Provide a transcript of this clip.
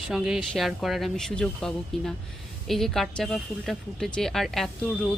সঙ্গে শেয়ার করার আমি সুযোগ পাবো কি না। এই যে কাঠচাপা ফুলটা ফুটেছে, আর এত রোদ।